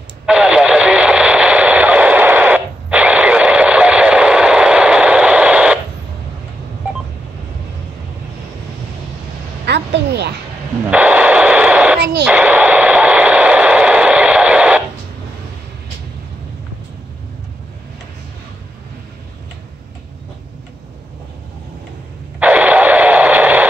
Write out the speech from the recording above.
Apa ini ya? Nah. Apa nih?